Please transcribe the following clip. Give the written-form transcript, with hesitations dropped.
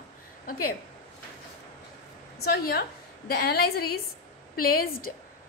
Okay, so here the analyzer is placed.